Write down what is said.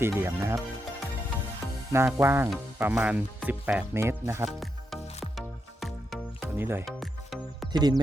สี่เหลี่ยมนะครับ หน้ากว้างประมาณ 18 เมตรนะครับ ตัวนี้เลย ที่ดิน